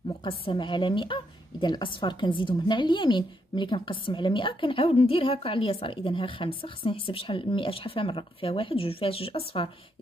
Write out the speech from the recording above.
مقسمة على 100. إذا الاصفار كنزيدهم هنا على اليمين، ملي كنقسم على 100 كنعاود ندير هكا على اليسار. إذا ها 5، خصني نحسب شحال 100 شحال فيها من رقم، فيها واحد، جوج، فيها جوج اصفار.